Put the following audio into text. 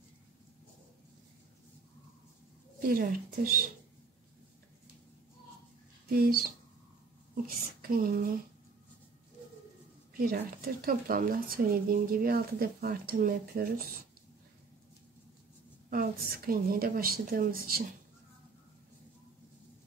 Bir arttır. 1, 2 sık iğne, bir arttır. Toplamda söylediğim gibi 6 defa arttırma yapıyoruz. 6 sık iğne ile başladığımız için.